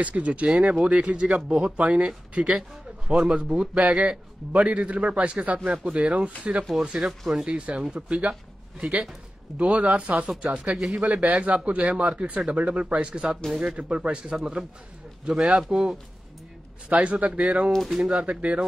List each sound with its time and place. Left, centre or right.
0.0 s speech: right
0.5 s speech: centre
7.0 s speech: centre
7.4 s speech: right
9.6 s speech: right
10.8 s speech: centre
11.1 s a man's voice: right
16.9 s speech: right
18.2 s speech: right